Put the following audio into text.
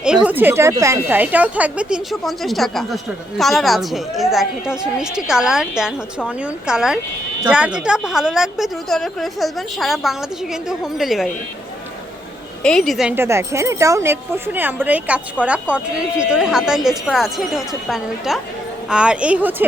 এই হচ্ছে এটার প্যান্টটা, এটাও থাকবে 350 টাকা। 350 টাকা। এই কালার আছে, এই দেখ, এটা হচ্ছে মিষ্টি কালার, দেন হচ্ছে অনিয়ন কালার। যার যেটা ভালো লাগবে দ্রুত অর্ডার করে ফেলবেন, সারা বাংলাদেশে কিন্তু হোম ডেলিভারি। এই ডিজাইনটা দেখেন, এটাও নেক পোর্শনে এমব্রয়ডারি কাজ করা, কটনের ভিতরে হাতায় লেস করা আছে। এটা হচ্ছে প্যানেলটা, আর এই হচ্ছে।